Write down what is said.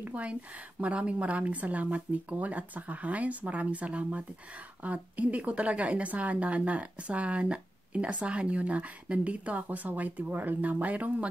Wine. Maraming maraming salamat, Nicole at saka Heinz. Maraming salamat. At hindi ko talaga inasahan na inaasahan nyo na nandito ako sa White World na mayroong